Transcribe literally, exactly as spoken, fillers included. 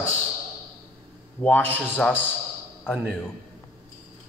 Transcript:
Washes us anew.